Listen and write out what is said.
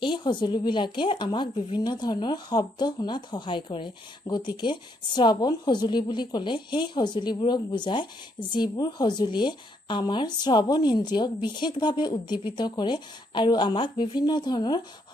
এই সঁজুলিবিলাকে আমাক বিভিন্ন ধৰণৰ শব্দ শুনাত সহায় কৰে। গতিকে শ্ৰৱণ সঁজুলি বুলি ক'লে সেই সঁজুলিবোৰক বুজায় যিবোৰ সঁজুলিয়ে আমাৰ শ্ৰৱণ ইন্দ্ৰিয়ক বিশেষভাৱে উদ্দীপিত কৰে আৰু আমাক বিভিন্ন ধৰণৰ।